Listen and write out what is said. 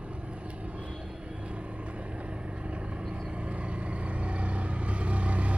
(no speech)